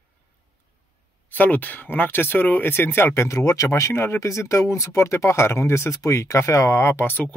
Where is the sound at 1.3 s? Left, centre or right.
Left.